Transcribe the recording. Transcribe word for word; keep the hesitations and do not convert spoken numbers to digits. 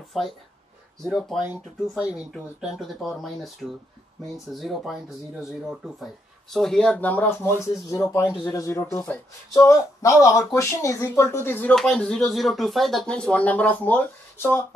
Five, zero point two five into ten to the power minus two means zero point zero zero two five. So here number of moles is zero point zero zero two five. So now our question is equal to the zero point zero zero two five, that means one number of mole. So